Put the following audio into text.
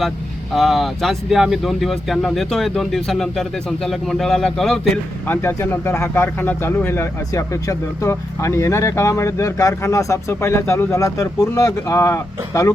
Chance द्या, आम्ही 2 दिवस त्यांना देतोय. 2 दिवसानंतर ते संचालक मंडळाला कळवतील आणि त्याच्यानंतर हा कारखाना चालू होईल अशी अपेक्षा धरतो. आणि येणाऱ्या काळामध्ये जर कारखाना साफसफाईला चालू झाला तर पूर्ण तालुक्या.